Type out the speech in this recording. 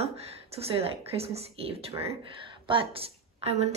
It's also like Christmas Eve tomorrow, but I wanted